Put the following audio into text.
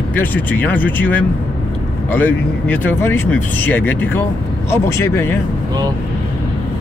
Pierwszy czy ja rzuciłem, ale nie celowaliśmy w siebie, tylko obok siebie, nie? No.